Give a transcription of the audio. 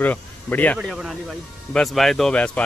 Bro बढ़िया बढ़िया बना ली भाई। बस भाई दो भैंस।